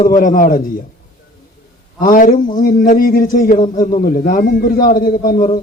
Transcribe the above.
അതുപോലെ നാടകം ചെയ്യാം. ആരും ഇന്ന രീതിയിൽ ചെയ്യണം എന്നൊന്നുമില്ല. ഞാൻ മുമ്പൊരു നാടകം ചെയ്തപ്പോൾ അൻവർ.